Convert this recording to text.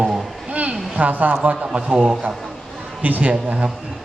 อืม ถ้าทราบว่าจะมาโชว์กับพี่เชนนะครับ